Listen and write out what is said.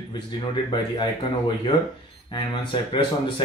which is denoted by the icon over here. And once I press on the